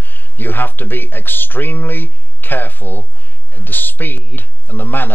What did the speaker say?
You have to be extremely careful in the speed and the manner.